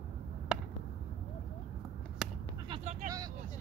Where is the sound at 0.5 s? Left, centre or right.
Centre.